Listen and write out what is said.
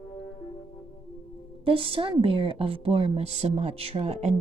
The sun bear of Burma, Sumatra, and